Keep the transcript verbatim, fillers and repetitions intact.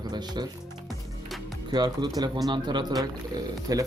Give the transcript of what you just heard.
Arkadaşlar. Q R kodu telefondan taratarak e, telefon